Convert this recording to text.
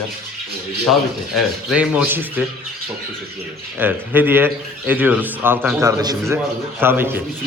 Tabii ki. Evet. Rainbow çifti. Çok teşekkür ederim. Evet. Hediye ediyoruz Altan kardeşimize. Tabii ki.